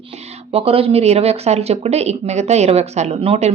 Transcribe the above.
ఒకరోజు మీరు 21 సార్లు చెప్పుకుంటే మిగతా 21 సార్లు, 108.